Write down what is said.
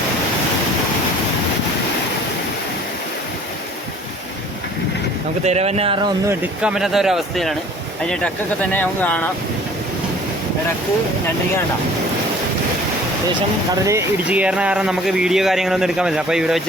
നമുക്ക് തിരവന്നെ കാരണം ഒന്നും എടുക്കാൻ പറ്റാത്ത ഒരവസ്ഥയിലാണ്. അതിന്റെ ഡക്കൊക്കെ തന്നെ നമുക്ക് കാണാം. ഡക്ക് രണ്ടിരിക്കണ്ട. ശേഷം കടൽ ഇടിച്ച് കയറുന്ന കാരണം നമുക്ക് വീഡിയോ കാര്യങ്ങളൊന്നും എടുക്കാൻ പറ്റില്ല. അപ്പോൾ ഇവിടെ വെച്ച്.